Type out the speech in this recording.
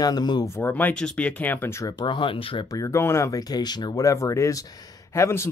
On the move, or it might just be a camping trip or a hunting trip, or you're going on vacation or whatever it is, having some